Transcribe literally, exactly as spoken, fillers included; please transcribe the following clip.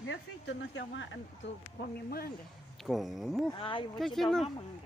Meu filho, tu não quer uma... Tu come manga? Como? Que Ah, eu vou te dar que não? uma manga.